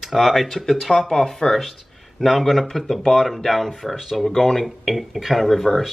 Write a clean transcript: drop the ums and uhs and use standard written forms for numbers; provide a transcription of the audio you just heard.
I took the top off first. Now I'm going to put the bottom down first. So we're going in kind of reverse.